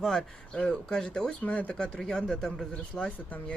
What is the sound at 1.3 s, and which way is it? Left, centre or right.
Speech, left.